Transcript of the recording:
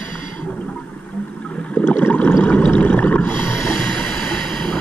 (no speech)